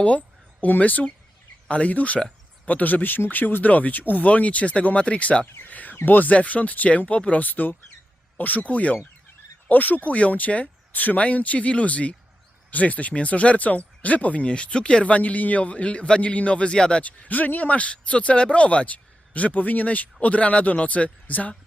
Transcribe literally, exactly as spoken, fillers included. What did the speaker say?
Umysł, ale i duszę. Po to, żebyś mógł się uzdrowić, uwolnić się z tego Matrixa, bo zewsząd cię po prostu oszukują. Oszukują cię, trzymając cię w iluzji, że jesteś mięsożercą, że powinieneś cukier wanilinowy, wanilinowy zjadać, że nie masz co celebrować, że powinieneś od rana do nocy.